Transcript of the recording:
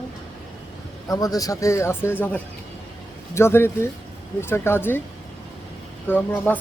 আমাদের সাথে আছে যথারীতি মিস্টার কাজী। তো আমরা মাছ।